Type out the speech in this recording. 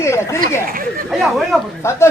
சிரிக்க. ஐயா ஒழுங்கா போடுங்க. சத்தம்.